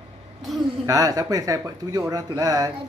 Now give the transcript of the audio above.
Tak, siapa yang saya tunjuk orang tu lah.